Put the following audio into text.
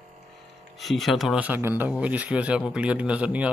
शीशा थोड़ा सा गंदा हुआ है जिसकी वजह से आपको क्लियरली नज़र नहीं आ।